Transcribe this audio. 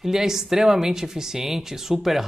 Ele é extremamente eficiente, super